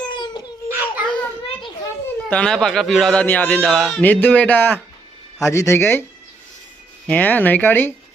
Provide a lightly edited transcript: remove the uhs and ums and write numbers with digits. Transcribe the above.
તને પાકા પીવડાવતા નહીં આવતી દવા. નિધુ બેટા, હાજી થઈ ગઈ? હે, નહીં કાઢી?